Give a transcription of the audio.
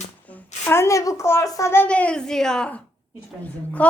Anne, bu korsana benziyor. Hiç benzemiyor.